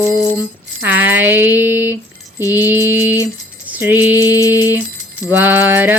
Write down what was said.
I ఈ శ్రీ.